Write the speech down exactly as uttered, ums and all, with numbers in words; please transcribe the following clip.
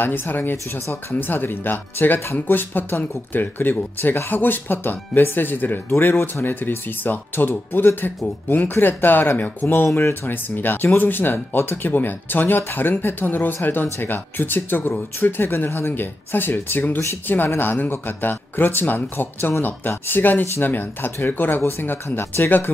많이 사랑해 주셔서 감사드린다. 제가 담고 싶었던 곡들 그리고 제가 하고 싶었던 메시지들을 노래로 전해드릴 수 있어 저도 뿌듯했고 뭉클했다라며 고마움을 전했습니다. 김호중 씨는 어떻게 보면 전혀 다른 패턴으로 살던 제가 규칙적으로 출퇴근을 하는 게 사실 지금도 쉽지만은 않은 것 같다. 그렇지만 걱정은 없다. 시간이 지나면 다 될 거라고 생각한다. 제가 그